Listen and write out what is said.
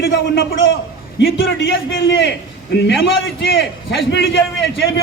ఉన్నప్పుడు ఇద్దరు డిఎస్పీల్ని మెమోలు ఇచ్చి సస్పెండ్ చేపి.